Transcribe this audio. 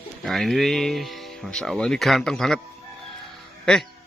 Nah, ini Masya Allah, ini ganteng banget.